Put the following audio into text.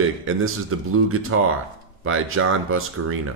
And this is The Blue Guitar by John Buscarino.